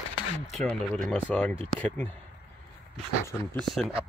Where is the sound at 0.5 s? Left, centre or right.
Centre.